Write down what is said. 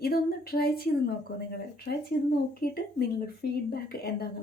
ഇതൊന്ന് ട്രൈ ചെയ്ത് നോക്കൂ. നിങ്ങൾ ട്രൈ ചെയ്ത് നോക്കിയിട്ട് നിങ്ങളുടെ ഫീഡ്ബാക്ക് എന്താണെന്ന്.